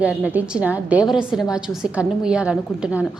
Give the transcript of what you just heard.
గారు నటించిన దేవర సినిమా చూసి కన్నుమూయాలనుకుంటున్నాను.